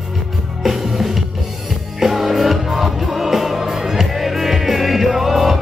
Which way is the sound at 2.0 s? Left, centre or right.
Centre.